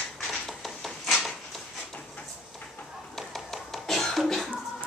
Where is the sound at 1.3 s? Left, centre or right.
Centre.